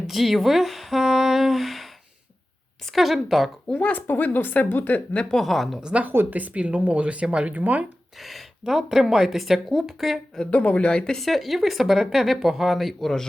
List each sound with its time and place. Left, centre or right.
0.1 s speech: centre
3.7 s speech: left
5.3 s speech: centre
6.3 s speech: right
8.2 s speech: centre
10.5 s speech: left
11.0 s speech: centre
11.3 s speech: centre